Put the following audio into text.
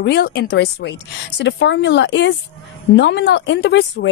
Real interest rate. So the formula is nominal interest rate.